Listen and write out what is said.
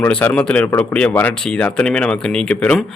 நம்மளுடைய சருமத்தில் ஏற்படக்கூடிய வறட்சி, இது அத்தனையுமே நமக்கு நீக்க பெறும்.